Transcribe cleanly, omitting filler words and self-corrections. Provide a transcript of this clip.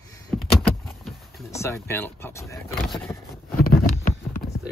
And that side panel pops back on.